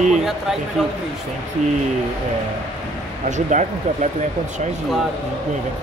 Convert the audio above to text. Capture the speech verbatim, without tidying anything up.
Correr atrás melhor Tem que, do bicho. Tem que é, ajudar com que o atleta tenha condições de, Claro. de ir para um evento.